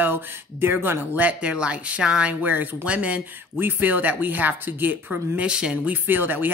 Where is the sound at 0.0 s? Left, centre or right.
Right; by 2.3 s centre.